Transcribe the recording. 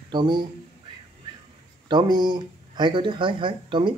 Tommy, Tommy, high କହିଦିଅ, high high Tommy.